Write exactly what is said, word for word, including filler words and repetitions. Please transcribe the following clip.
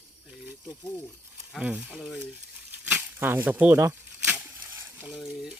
ไอ้ตัวผู้ครับ อืม ก็เลย ห่างตัวผู้เนาะ ก็เลย